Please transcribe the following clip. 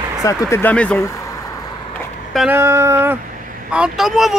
C'est à côté de la maison. Tadam! Entends-moi.